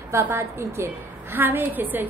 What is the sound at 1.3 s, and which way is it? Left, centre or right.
Speech, right.